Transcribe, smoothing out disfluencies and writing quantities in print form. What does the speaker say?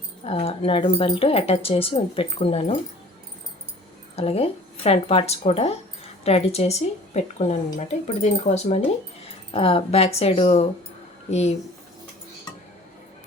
నడుం belt attach చేసి పెట్టుకున్నాను. అలాగే ఫ్రంట్ పార్ట్స్ కూడా రెడీ చేసి పెట్టుకున్నాను అనమాట. ఇప్పుడు దీనికోసమని బ్యాక్ సైడు ఈ